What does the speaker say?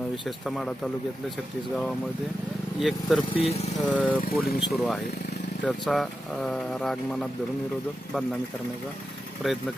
विशेषतः माढा तालुक्यातल्या 36 गावामध्ये एकतर्फी पोलिंग सुरू आहे. त्याचा राग मनात धरून विरोधक बदनामी करण्याचा प्रयत्न.